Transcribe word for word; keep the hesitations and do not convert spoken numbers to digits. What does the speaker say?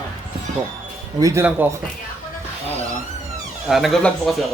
Po. Video lang po ako. Ah, nag-vlog po kasi ako.